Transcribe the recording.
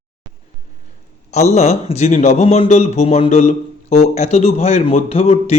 আল্লাহ যিনি নভোমণ্ডল, ভূমণ্ডল ও এতদুভয়ের মধ্যবর্তী।